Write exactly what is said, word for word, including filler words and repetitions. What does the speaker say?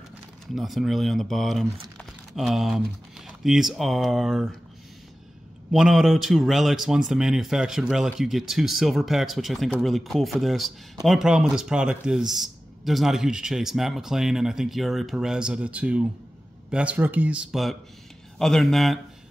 Nothing really on the bottom. Um, these are one auto, two relics. One's the manufactured relic. You get two silver packs, which I think are really cool for this. The only problem with this product is there's not a huge chase. Matt McLain and I think Eury Perez are the two best rookies. But other than that,